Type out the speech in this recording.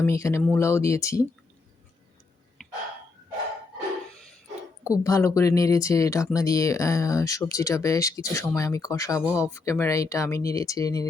আমি এখানে মূলাও দিয়েছি। খুব ভালো করে নেড়ে চেড়ে ঢাকনা দিয়ে সবজিটা বেশ কিছু সময় আমি কষাবো। অফ ক্যামেরা এটা আমি নেড়ে চেড়ে নেড়ে।